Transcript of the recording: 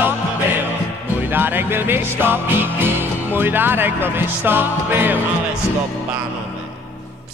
Byl. Můj dárek byl by stop, můj dárek to by stop byl. Ale stop, pánové.